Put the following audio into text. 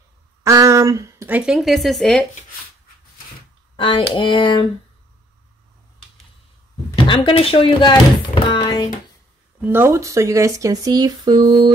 I think this is it. I'm gonna show you guys my notes so you guys can see food.